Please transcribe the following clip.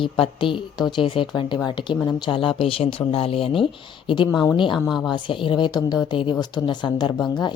ఈ పత్తితో చేసేటువంటి వాటికి మనం చాలా పేషెన్స్ ఉండాలి అని. ఇది మౌని అమావాస్య 29వ తేదీ వస్తున్న సందర్భంగా.